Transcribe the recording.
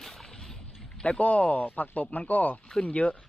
แล้วก็ผักตบมันก็ขึ้นเยอะ